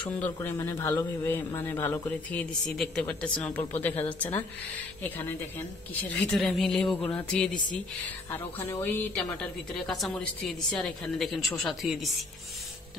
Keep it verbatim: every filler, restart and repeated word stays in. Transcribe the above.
সুন্দর করে মানে ভালো ভেবে মানে ভালো করে থুয়ে দিছি, দেখতে পারতেছেন অল্প অল্প দেখা যাচ্ছে না। এখানে দেখেন কিসের ভিতরে আমি লেবু গুঁড়া থুয়ে দিছি, আর ওখানে ওই টমাটার ভিতরে কাঁচামরিচ থুয়ে দিছি, আর এখানে দেখেন শসা থুয়ে দিছি। তো।